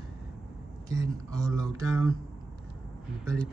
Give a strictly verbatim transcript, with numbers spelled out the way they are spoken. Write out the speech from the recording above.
Again, all low down on the belly.